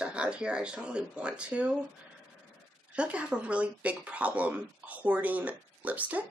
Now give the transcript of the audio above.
Stuff out of here. I just don't really want to. I feel like I have a really big problem hoarding lipstick.